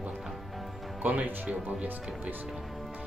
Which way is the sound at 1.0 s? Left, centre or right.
Right.